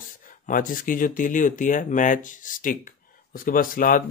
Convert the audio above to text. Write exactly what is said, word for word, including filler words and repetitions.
माचिस की जो तीली होती है, मैच स्टिक। उसके बाद सलाद।